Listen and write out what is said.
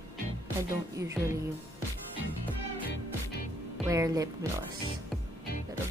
I don't usually wear lip gloss. Pero